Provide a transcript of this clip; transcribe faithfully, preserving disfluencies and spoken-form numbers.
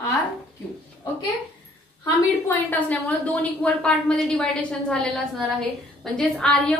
R Q. Okay, हा mid point असल्यामुळे दोन इक्वल पार्ट मध्ये डिवायडेशन झालेलं असणार आहे, म्हणजेच आर.